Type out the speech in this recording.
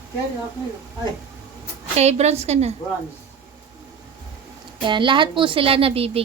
Kaya ako ay, Kay Bronze ka na. Bronze. Yan, lahat po sila nabibigyan.